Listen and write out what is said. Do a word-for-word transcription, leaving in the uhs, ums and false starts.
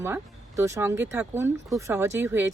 তো সঙ্গে থাকুন, খুব সহজেই হয়ে।